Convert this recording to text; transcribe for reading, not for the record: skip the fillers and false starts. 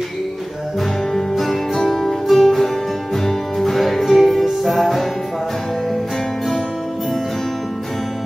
ไม่มีแสงไฟ